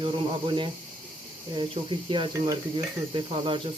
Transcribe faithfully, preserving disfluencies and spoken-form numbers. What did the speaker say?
Yorum, abone. Ee, çok ihtiyacım var biliyorsunuz, defalarca.